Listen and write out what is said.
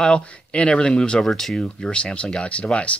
And everything moves over to your Samsung Galaxy device.